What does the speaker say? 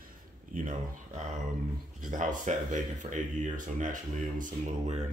You know, because the house sat vacant for 8 years, so naturally it was some little wear and